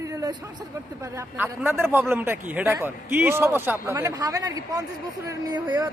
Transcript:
সংসার করতে পারে। আপনাদের প্রবলেমটা কি হেডা কোন, কি সমস্যা আপনাদের? মানে ভাবেন আর কি 50 বছরের মেয়ে হয়েও।